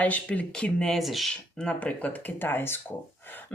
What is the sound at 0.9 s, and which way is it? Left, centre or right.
Speech, centre.